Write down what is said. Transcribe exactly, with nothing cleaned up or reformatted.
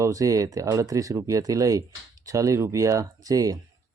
છે તે આડત્રીસ રૂપિયાથી લઈ ચાલીસ રૂપિયા છે.